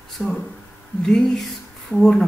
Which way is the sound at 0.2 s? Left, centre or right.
Centre.